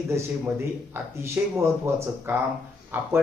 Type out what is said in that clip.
दशेमध्ये अतिशय महत्त्वाचं काम आपण.